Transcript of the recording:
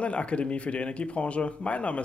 Akademie für die Energiebranche. Mein Name